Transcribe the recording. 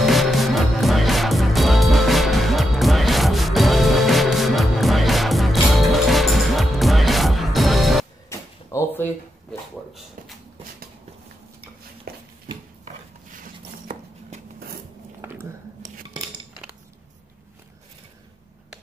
Hopefully this works.